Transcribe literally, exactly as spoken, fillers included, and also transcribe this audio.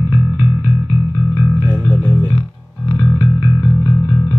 And the level.